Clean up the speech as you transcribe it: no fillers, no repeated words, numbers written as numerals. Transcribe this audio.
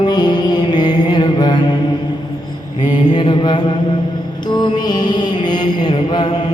তুমি মেহেরবান, মেহেরবান, তুমি মেহেরবান।